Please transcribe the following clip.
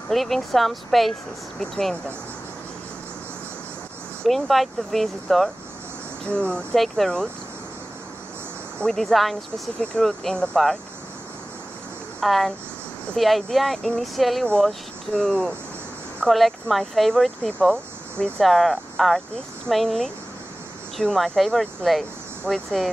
Leaving some spaces between them. We invite the visitor to take the route. We design a specific route in the park, and the idea initially was to collect my favorite people, which are artists mainly, to my favorite place, which is